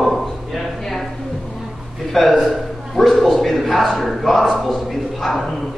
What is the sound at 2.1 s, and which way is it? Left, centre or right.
A man's voice, centre.